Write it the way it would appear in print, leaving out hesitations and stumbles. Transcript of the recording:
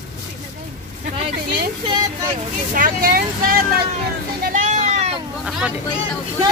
Tag 15, tag 15, tag 15 na lang. Ako di.